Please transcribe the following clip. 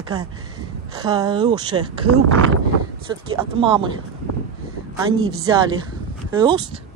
Такая хорошая, крупная. Все-таки от мамы они взяли рост.